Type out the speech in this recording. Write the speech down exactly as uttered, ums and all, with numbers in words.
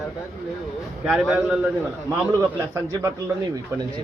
Carry బ్యాగులలోనే ఇవ్వాలి. మామూలుగా ప్లా- సంచి బట్టల్లోనే ఇవి ఇప్పటి నుంచి.